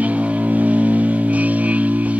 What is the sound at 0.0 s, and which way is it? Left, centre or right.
Music, right.